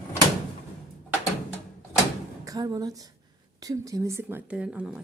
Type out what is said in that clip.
Karbonat tüm temizlik maddelerinin ana.